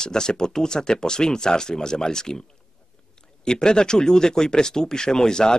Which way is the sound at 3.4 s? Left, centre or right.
Left.